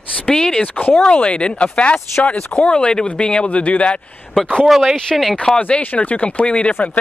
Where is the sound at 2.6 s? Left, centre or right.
Left.